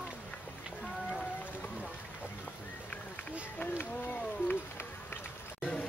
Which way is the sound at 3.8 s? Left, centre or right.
Left.